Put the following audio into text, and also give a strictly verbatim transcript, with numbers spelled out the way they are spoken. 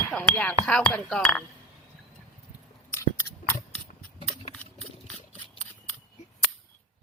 สองอย่างเข้ากันก่อน